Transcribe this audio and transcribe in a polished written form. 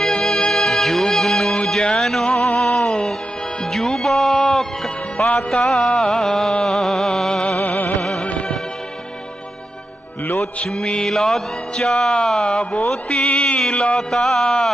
যুগ্নু যেন যুবক পাতা। লক্ষ্মী লজ্জাবতী লতা।